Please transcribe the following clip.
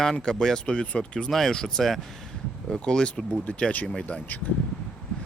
Бо я 100% знаю, що це колись тут був дитячий майданчик.